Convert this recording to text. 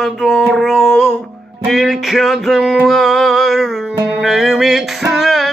Doğru ilk adımlar ne ümitler.